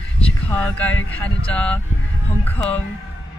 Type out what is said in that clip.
Chicago, Canada, Hong Kong.